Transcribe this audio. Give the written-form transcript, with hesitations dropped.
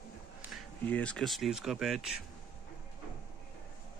ये इसके स्लीव्स का पैच।